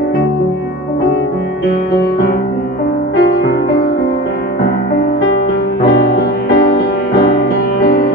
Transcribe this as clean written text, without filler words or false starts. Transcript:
(no speech)